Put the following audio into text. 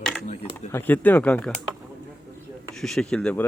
Hak etti. Hak etti mi kanka? Şu şekilde bırak.